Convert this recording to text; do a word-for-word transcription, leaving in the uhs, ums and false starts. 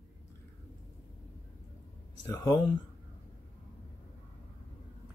It's the home.